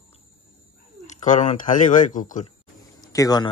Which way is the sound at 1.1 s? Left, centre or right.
Left.